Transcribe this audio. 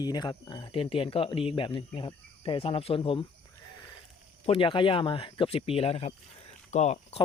นะครับเตียนเตียนก็ดีอีกแบบหนึ่งนะครับ แต่สำหรับสวนผม พ่นยาฆ่าหญ้ามาเกือบ10 ปีแล้วนะครับ ก็